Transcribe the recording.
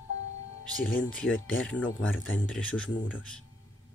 Silencio eterno guarda entre sus muros.